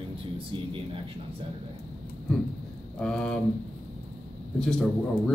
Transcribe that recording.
To see in game action on Saturday? It's just a real.